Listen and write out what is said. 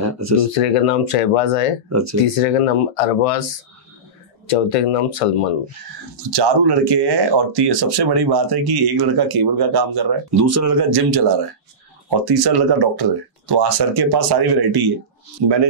दूसरे का नाम शहबाज है। तीसरे का नाम अरबाज, चौथे का नाम सलमान। तो चारों लड़के हैं। और सबसे बड़ी बात है कि एक लड़का केबल का काम कर रहा है, दूसरा लड़का जिम चला रहा है और तीसरा लड़का डॉक्टर है। तो आज सर के पास सारी वैरायटी है। मैंने।